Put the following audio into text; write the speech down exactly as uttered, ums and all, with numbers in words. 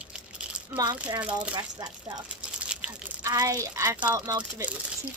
Mom can have all the rest of that stuff. I, I felt most of it was too